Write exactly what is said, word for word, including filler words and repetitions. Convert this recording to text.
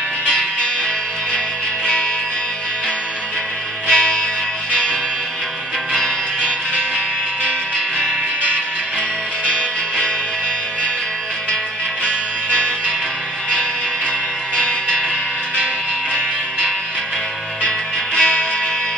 (no speech)